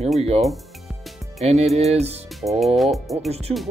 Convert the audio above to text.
Here we go. And it is, oh, there's two.